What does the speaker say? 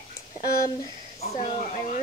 So I